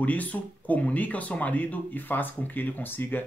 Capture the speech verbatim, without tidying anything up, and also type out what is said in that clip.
Por isso, comunique ao seu marido e faça com que ele consiga.